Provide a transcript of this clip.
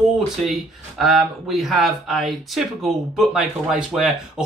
40, we have a typical bookmaker race where a